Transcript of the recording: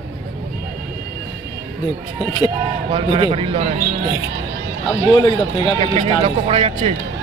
দেখ। বল কাড়াকাড়ির লড়াই। अब गोल एकदम फेंका फेंकी स्टार्ट। লক্ষ্য করা যাচ্ছে।